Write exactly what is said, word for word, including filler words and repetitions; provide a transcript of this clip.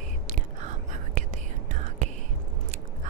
Um, I would get the unagi.